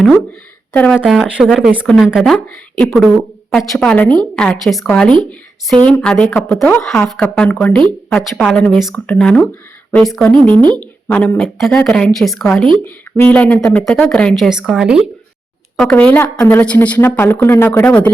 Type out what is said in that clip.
తర్వాత షుగర్ వేసుకున్నాం కదా, ఇప్పుడు పచ్చిపాలని యాడ్ చేసుకోవాలి. సేమ్ అదే కప్పుతో హాఫ్ కప్ అనుకోండి పచ్చిపాలను వేసుకుంటున్నాను. వేసుకొని దీన్ని మనం మెత్తగా గ్రైండ్ చేసుకోవాలి. వీలైనంత మెత్తగా గ్రైండ్ చేసుకోవాలి. ఒకవేళ అందులో చిన్న చిన్న పలుకులున్నా కూడా.